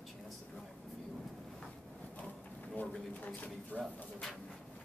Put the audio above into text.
Chance to drive the field, nor really posed any threat other than